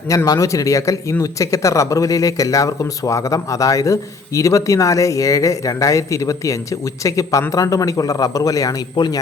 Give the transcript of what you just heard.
ഞാൻ മനോജ് നെടിയാക്കൽ. ഇന്ന് ഉച്ചയ്ക്കത്തെ റബ്ബർ വിലയിലേക്ക് എല്ലാവർക്കും സ്വാഗതം. അതായത് 24/7/2025 ഉച്ചയ്ക്ക് 12 മണിക്കുള്ള റബ്ബർ വിലയാണ് ഇപ്പോൾ ഞാൻ